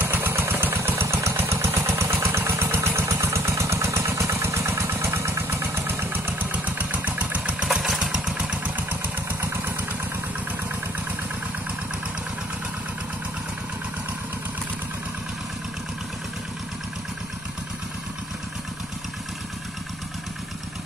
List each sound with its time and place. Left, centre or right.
0.0 s vehicle: right
1.0 s vehicle: right
2.9 s vehicle: right
6.5 s vehicle: right
7.6 s motorcycle: centre